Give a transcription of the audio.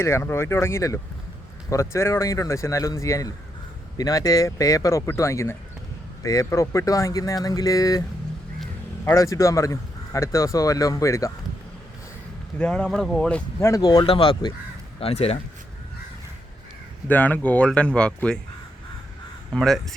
കാരണം പ്രോജക്റ്റ് തുടങ്ങിയില്ലല്ലോ. കുറച്ച് പേരെ തുടങ്ങിയിട്ടുണ്ട്, പക്ഷെ എന്നാലും ഒന്നും ചെയ്യാനില്ല. പിന്നെ മറ്റേ പേപ്പർ ഒപ്പിട്ട് വാങ്ങിക്കുന്നത്, പേപ്പർ ഒപ്പിട്ട് വാങ്ങിക്കുന്നതാണെങ്കിൽ അവിടെ വെച്ചിട്ട് പോകാൻ പറഞ്ഞു. അടുത്ത ദിവസമോ വല്ലതും പോയി എടുക്കാം. ഇതാണ് നമ്മുടെ കോളേജ്. ഇതാണ് ഗോൾഡൻ വാക്വേ. കാണിച്ചു തരാം. ഇതാണ് ഗോൾഡൻ വാക്വേ. നമ്മുടെ.